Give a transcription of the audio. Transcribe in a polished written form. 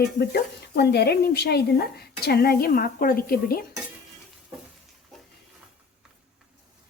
ಇಟ್ಬಿಟ್ಟು ಒಂದೆರಡು ನಿಮಿಷ ಇದನ್ನು ಚೆನ್ನಾಗಿ ಮಾಕ್ಕೊಳ್ಳೋದಕ್ಕೆ ಬಿಡಿ.